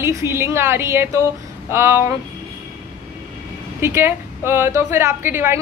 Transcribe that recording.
Feeling आ रही है तो ठीक है, तो फिर आपके डिवाइन।